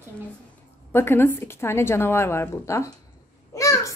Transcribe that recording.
Bakınız, iki tane canavar var burada.